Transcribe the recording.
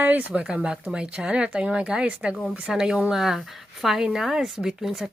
Guys! Welcome back to my channel. Tayo nga guys, nag-uumpisa na yung finals between sa